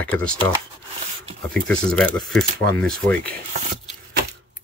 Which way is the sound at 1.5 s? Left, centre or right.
Centre.